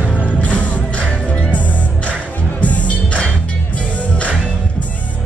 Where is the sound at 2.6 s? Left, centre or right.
Left.